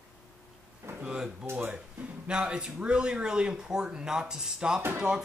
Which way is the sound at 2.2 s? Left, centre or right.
Centre.